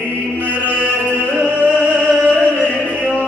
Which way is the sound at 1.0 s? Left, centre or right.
Right.